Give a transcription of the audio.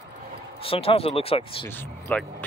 Sometimes it looks like she's like